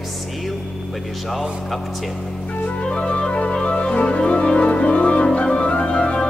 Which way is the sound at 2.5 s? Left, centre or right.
Left.